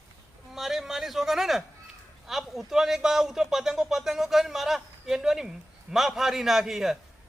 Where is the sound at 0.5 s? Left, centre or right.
Centre.